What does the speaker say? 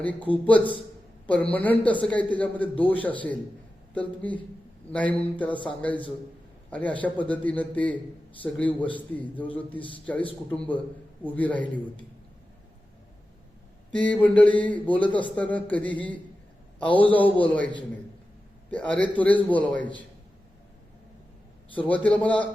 आणि खूपच परमनंट असं काही त्याच्यामध्ये दोष असेल तर तुम्ही नाही म्हणून त्याला सांगायचं. आणि अशा पद्धतीनं ते सगळी वस्ती, जवळजवळ 30-40 कुटुंब उभी राहिली होती. ती मंडळी बोलत असताना कधीही आओ जाओ बोलवायची नाहीत, ते अरे तुरेच बोलवायचे. सुरुवातीला मला.